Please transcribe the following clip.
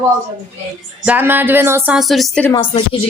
Ben merdiven asansör isterim aslında. Kedi.